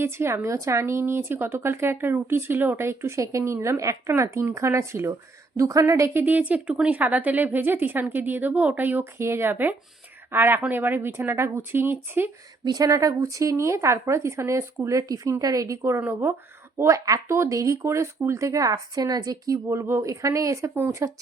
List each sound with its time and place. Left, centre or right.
0.0 s speech: right
5.5 s speech: right
6.2 s speech: right
12.6 s speech: right
16.0 s speech: right
16.7 s speech: right